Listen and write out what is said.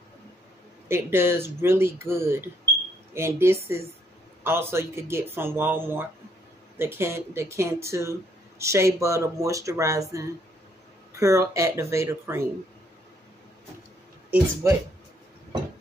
It does really good. And this is also you could get from Walmart. The Cantu Shea Butter Moisturizing Curl Activator Cream. It's what.